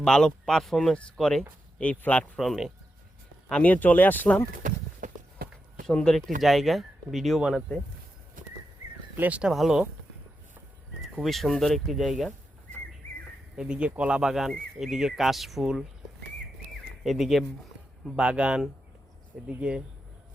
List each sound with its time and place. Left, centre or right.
0.0 s speech: centre
1.8 s speech: centre
2.4 s speech: centre
3.5 s speech: centre
5.8 s speech: centre
9.1 s speech: centre
9.5 s speech: centre
11.1 s speech: centre
13.6 s speech: centre
17.0 s speech: centre
18.2 s speech: centre